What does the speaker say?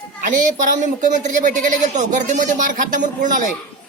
आणि परवा मी मुख्यमंत्र्यांच्या बैठकीला गेलतो, गर्दीमध्ये मार खात नाही म्हणून पूर्ण आलोय.